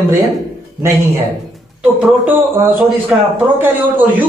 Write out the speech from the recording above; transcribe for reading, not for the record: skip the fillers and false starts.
Membrane नहीं है। तो इसका प्रोकैरियोट और यू.